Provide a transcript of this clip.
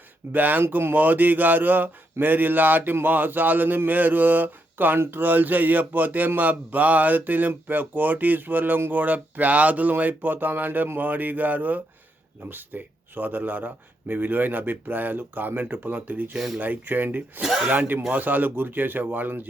Bank Modi గారు, మీరు ఇలాంటి మోసాలను మీరు కంట్రోల్ చేయకపోతే మా భారతీయులు కోటీశ్వరులం కూడా పేదలం అయిపోతామండి మోడీ గారు. నమస్తే సోదరులారా, మీ విలువైన అభిప్రాయాలు కామెంట్ రూపంలో తెలియచేయండి, లైక్ చేయండి. ఇలాంటి మోసాలు గురి చేసే వాళ్ళని.